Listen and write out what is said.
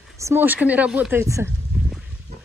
С мошками работается.